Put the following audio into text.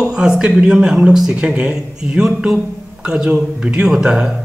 तो आज के वीडियो में हम लोग सीखेंगे YouTube का जो वीडियो होता है।